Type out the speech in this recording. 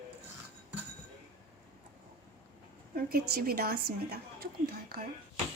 이렇게 집이 나왔습니다. 조금 더 할까요?